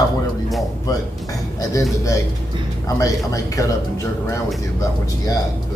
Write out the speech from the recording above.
Whatever you want, but at the end of the day, I may cut up and joke around with you about what you got, but.